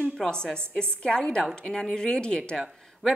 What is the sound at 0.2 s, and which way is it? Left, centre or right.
A woman's voice, centre.